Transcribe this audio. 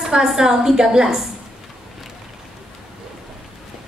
Pasal 13.